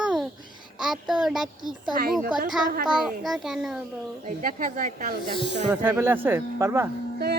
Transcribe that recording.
এত ডাকি তবু কথা কও না কেন বউ। দেখা যায় তাল গাছ। তোমার সাইকেলে আছে, পারবা?